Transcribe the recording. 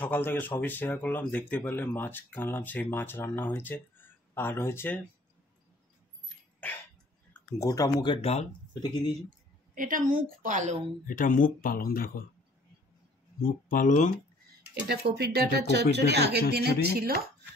সকাল থেকে সবই শেয়ার করলাম, দেখতে পেলে মাছ আনলাম, সেই মাছ রান্না হয়েছে। আর হয়েছে গোটা মুগের ডাল। এটা কি দিয়েছি? এটা মুগ পালং। এটা মুগ পালং, দেখো মুগ পালং। এটা কপির ডাঁটার চচ্চড়ি, আগের দিনের ছিল।